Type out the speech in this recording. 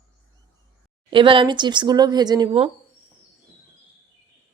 এবার আমি চিপসগুলো ভেজে নিব।